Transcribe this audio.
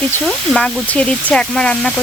কিছু মা গুছিয়ে দিচ্ছে, এক মা রান্না।